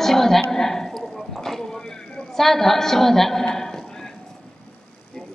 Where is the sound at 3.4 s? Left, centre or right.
Centre.